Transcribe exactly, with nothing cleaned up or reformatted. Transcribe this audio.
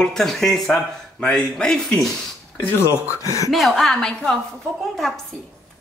Também, sabe? Mas, mas enfim, coisa de louco. Meu, ah, Mike, ó, vou contar pra você.